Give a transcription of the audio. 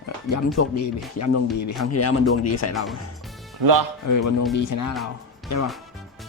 ย้ำโชคดีดิย้ำดวงดีดิครั้งที่แล้วมันดวงดีใส่เรา เหรอ เออมันดวงดีชนะเราใช่ป่ะ